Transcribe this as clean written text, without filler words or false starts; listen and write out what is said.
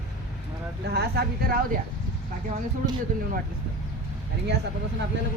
तर हा साप इथे राहू द्या, पाठीमागे सोडून देतो नेऊन वाटलंच तर, कारण या सापापासून आपल्याला.